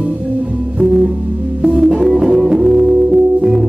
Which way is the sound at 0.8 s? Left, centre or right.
Centre.